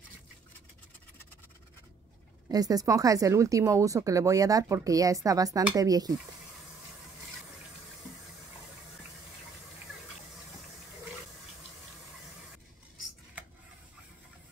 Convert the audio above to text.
Esta esponja es el último uso que le voy a dar porque ya está bastante viejita.